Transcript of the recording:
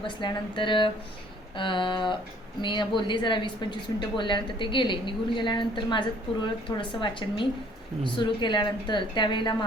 बसल्यानंतर मी बोलली जरा 20-25 मिनटं बोलल्यानंतर ते गेले. निघून गेल्यानंतर माझं पूर्ववत थोडंसं वाचन मी सुरू केल्यानंतर त्यावेळेला.